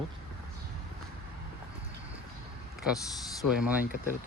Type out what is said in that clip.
Така своя маленька територія.